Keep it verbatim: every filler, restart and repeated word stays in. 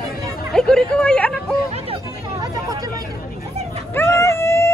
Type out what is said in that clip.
Ay, これかわいい、anak ko. かわいい。